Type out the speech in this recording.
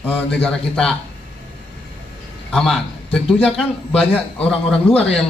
Negara kita aman. Tentunya kan banyak orang-orang luar yang